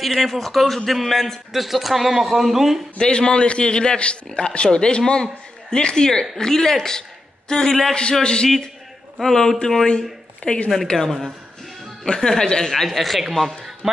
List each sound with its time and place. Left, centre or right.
0.2 s speech: centre
3.0 s a man's voice: left
7.9 s a man's voice: left
9.2 s a man's voice: centre
10.4 s speech: left
11.1 s speech: centre
12.1 s a man's voice: centre